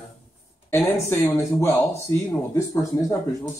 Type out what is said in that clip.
And then say, when they say, well, see, well, this person is not appreciable.